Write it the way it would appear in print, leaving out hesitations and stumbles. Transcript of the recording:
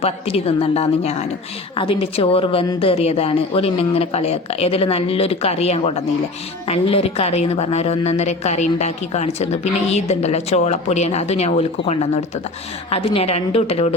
പത്തിരി തിന്നണ്ടാന്ന് ഞാനും. അതിന്റെ ചോറ് വെന്തേറിയതാണ്. ഓലിന്നെങ്ങനെ കളിയാക്കുക. ഏതായാലും നല്ലൊരു കറി ഞാൻ കൊണ്ടുവന്നില്ലേ. നല്ലൊരു കറി എന്ന് പറഞ്ഞാൽ ഒരു ഒന്നൊന്നര കറി ഉണ്ടാക്കി കാണിച്ചു തന്നു. പിന്നെ ഈ ഇതുണ്ടല്ലോ ചോളപ്പൊടിയാണ്, അത് ഞാൻ ഓൽക്ക് കൊണ്ടുവന്ന് കൊടുത്തതാണ്. അത് ഞാൻ രണ്ടു കൂട്ടരോട്.